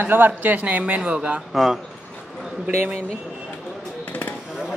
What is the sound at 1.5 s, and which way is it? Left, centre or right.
Speech, centre.